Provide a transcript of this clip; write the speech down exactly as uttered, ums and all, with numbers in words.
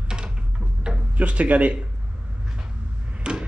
Just to get it.